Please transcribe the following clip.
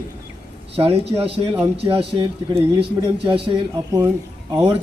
शाळेची असेल, आमची असेल, तिकडे इंग्लिश मिडियमची असेल, आपण आवर्जून.